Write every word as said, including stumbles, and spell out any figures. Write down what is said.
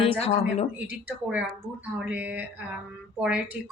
খাওয়া হলো। এডিটটা করে রাখবো, তাহলে পরে ঠিক।